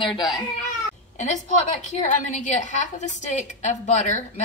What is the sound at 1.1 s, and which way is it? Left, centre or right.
A woman's voice, left.